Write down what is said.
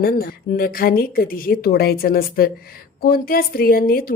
नखानी कधीही तोडायचं नसतं. कोणत्या स्त्रियांनी?